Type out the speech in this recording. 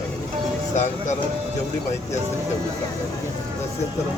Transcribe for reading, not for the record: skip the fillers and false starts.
सांगताना जेवढी माहिती असेल तेवढी सांगा, नसेल तर.